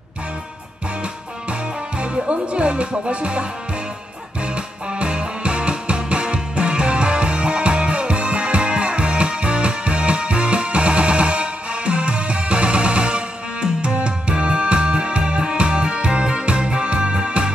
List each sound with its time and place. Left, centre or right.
1.5 s speech: right
4.9 s music: right